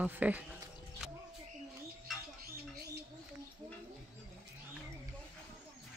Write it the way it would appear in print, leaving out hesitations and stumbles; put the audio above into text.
Cafe.